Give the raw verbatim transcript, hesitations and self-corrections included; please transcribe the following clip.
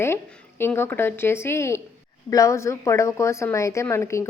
ఇంకొకటి వచ్చేసి బ్లౌజు పొడవు కోసం అయితే మనకి.